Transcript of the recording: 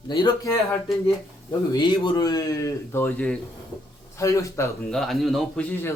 이렇게 할 때 이제 여기 웨이브를 더 이제 살리고 싶다든가 아니면 너무 부시시해서.